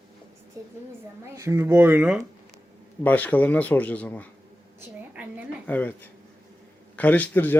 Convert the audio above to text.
İstediğimiz zaman Şimdi bu oyunu başkalarına soracağız ama. Kime? Anneme. Evet. Karıştıracağız.